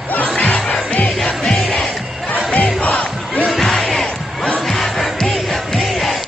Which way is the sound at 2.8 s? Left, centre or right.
Left.